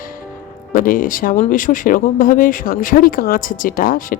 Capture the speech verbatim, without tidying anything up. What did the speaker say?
মানে শ্যামল মিশ্র সেরকমভাবে সাংসারিক আঁচ যেটা সেটা।